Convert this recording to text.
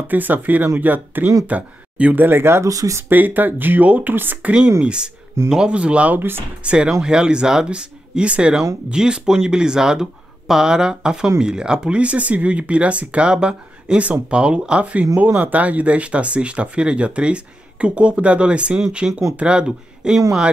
Terça-feira, no dia 30, e o delegado suspeita de outros crimes. Novos laudos serão realizados e serão disponibilizados para a família. A Polícia Civil de Piracicaba, em São Paulo, afirmou na tarde desta sexta-feira, dia 3, que o corpo da adolescente encontrado em uma área